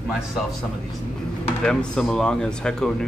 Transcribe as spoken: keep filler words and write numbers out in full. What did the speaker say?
Myself some of these noodles. Them some long as Heko.